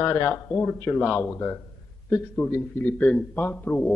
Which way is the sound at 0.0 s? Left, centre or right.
Left.